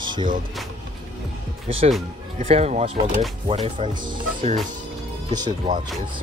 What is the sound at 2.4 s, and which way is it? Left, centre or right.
Speech, right.